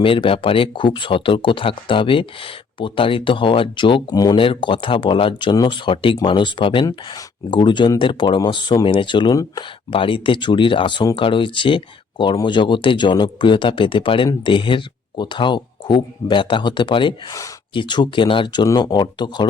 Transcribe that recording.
প্রেমের ব্যাপারে খুব সতর্ক থাকতে হবে। প্রতারিত হওয়ার যোগ। মনের কথা বলার জন্য সঠিক মানুষ পাবেন। গুরুজনদের পরামর্শ মেনে চলুন। বাড়িতে চুরির আশঙ্কা রয়েছে। কর্মজগতে জনপ্রিয়তা পেতে পারেন। দেহের কোথাও খুব ব্যথা হতে পারে। কিছু কেনার জন্য অর্থ খরচ।